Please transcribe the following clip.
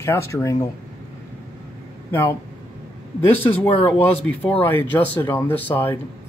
Caster angle. Now, this is where it was before I adjusted on this side.